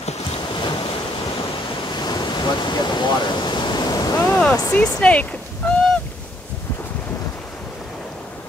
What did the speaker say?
Once you get the water. Oh, sea snake. Ah.